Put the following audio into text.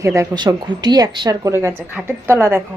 দেখো সব ঘুটিয়ে একসার করে গেছে, খাটের তলা দেখো।